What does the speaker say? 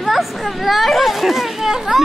Was gebleven.